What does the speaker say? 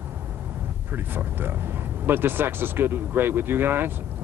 Pretty fucked up. But the sex is good, great with you guys?